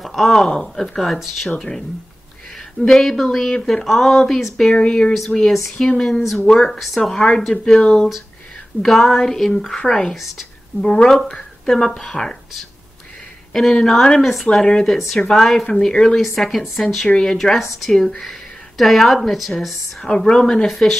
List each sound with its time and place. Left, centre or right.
0.0 s a woman's voice: centre
2.8 s a woman's voice: centre
4.6 s speech: centre
10.1 s a woman's voice: centre
10.8 s speech: centre
16.3 s a woman's voice: centre